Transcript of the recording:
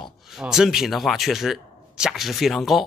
真品的话确实价值非常高。